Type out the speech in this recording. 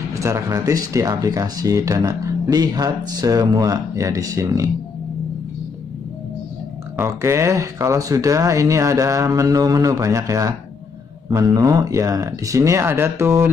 secara gratis di aplikasi Dana. Lihat semua ya di sini. Oke, kalau sudah ini ada menu-menu banyak ya. Menu ya, di sini ada.